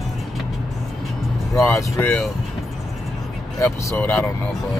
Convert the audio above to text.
Rod's Real episode, I don't know, but.